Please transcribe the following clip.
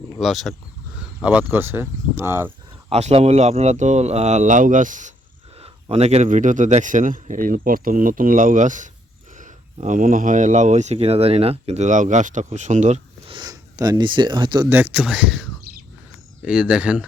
লাউ শাক আবাদ করছে। আর আসলাম হলো, আপনারা তো লাউ গাছ অনেকের ভিডিওতে দেখছেন, এই প্রথম নতুন লাউ গাছ, মনে হয় লাউ হয়েছে কিনা জানি না, কিন্তু লাউ গাছটা খুব সুন্দর। তার নিচে হয়তো দেখতে পাই, এই যে দেখেন।